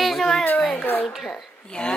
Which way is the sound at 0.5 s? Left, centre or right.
Left.